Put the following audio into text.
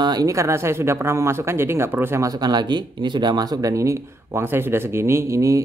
Ini karena saya sudah pernah memasukkan, jadi nggak perlu saya masukkan lagi. Ini sudah masuk dan ini uang saya sudah segini. Ini.